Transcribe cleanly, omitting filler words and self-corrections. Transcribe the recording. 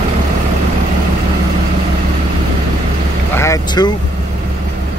I had two.